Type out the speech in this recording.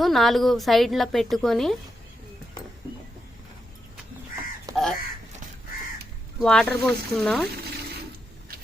నాలుగు సైడ్ల పెట్టుకొని వాటర్ పోసుకుందాం.